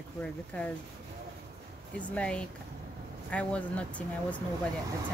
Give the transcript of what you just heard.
World, because it's like I was nothing, I was nobody at the time.